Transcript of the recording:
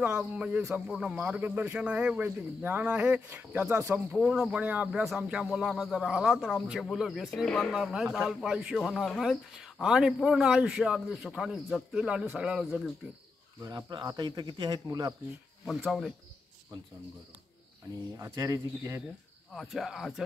म्हणजे संपूर्ण मार्गदर्शन आहे, वैदिक ज्ञान आहे. त्याचा संपूर्णपणे अभ्यास आमच्या मुलांना जर आला तर आमचे मुलं व्यसनी बनणार नाहीत, अल्प आयुष्य होणार नाहीत आणि पूर्ण आयुष्य अगदी सुखाने जगतील आणि सगळ्याला जगवतील. बरं, आपण आता इथं किती आहेत मुलं आपली? 55. 55, बरोबर. आणि आचार्यजी किती आहेत? आचार्य.